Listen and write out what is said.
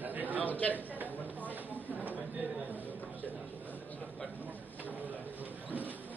వచ్చారు.